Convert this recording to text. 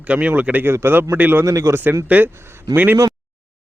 கம்மியாக உங்களுக்கு கிடைக்கிது. பெதப்பம்பட்டியில் வந்து இன்றைக்கி ஒரு சென்ட்டு மினிமம்.